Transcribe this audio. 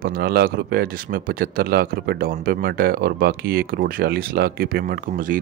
15 लाख रुपए है, जिसमें 75 लाख रुपए डाउन पेमेंट है और बाकी 1 करोड़ 40 लाख की पेमेंट को मजीद।